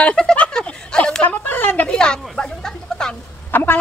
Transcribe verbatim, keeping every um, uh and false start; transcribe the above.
Kamu pelan nggak bisa. Iya, Mbak Yuni tadi cepetan. Kamu kalah.